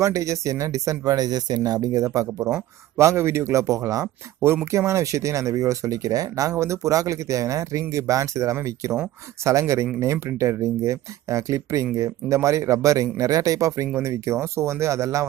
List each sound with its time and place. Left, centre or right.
0.0 s speech: right